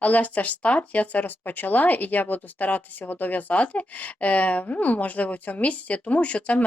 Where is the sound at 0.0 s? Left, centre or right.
Left.